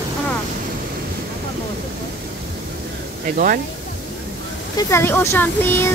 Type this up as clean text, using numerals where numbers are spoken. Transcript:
Uh-huh. I gone? Please the ocean, please.